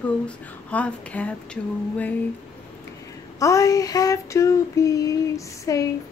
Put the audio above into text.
I've kept away. I have to be safe.